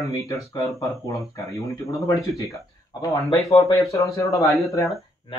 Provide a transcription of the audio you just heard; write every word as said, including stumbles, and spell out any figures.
Meter square per coulomb square. Unit കൂടെ ഒന്ന് പഠിച്ചു വെച്ചേക്കാം. അപ്പൊ one by four pi epsilon സീറോയുടെ value എത്രയാണ്?